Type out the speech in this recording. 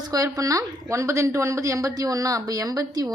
Square பண்ணால் 9 into 9 81. அப்போ 81.